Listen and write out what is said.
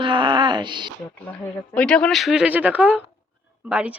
ঘাস। জটলা হয়ে গেছে। ওইটা ওখানে শুয়ে রয়েছে দেখো, বাড়ি।